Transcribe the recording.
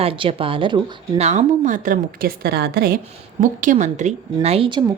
ರಾಜ್ಯಪಾಲರು ನಾಮಮಾತ್ರ ಮುಖ್ಯಸ್ಥರಾದರೆ ಮುಖ್ಯಮಂತ್ರಿ ನೈಜ.